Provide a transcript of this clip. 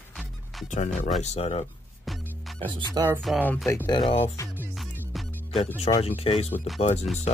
You turn that right side up. That's a styrofoam, take that off. Got the charging case with the buds inside.